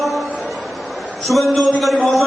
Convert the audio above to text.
শুভেন্দু অধিকারী মহাশয়।